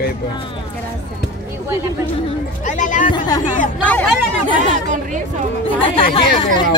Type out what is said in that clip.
Gracias. Y huele a Ahí la lava con la No, huele la con Rinso.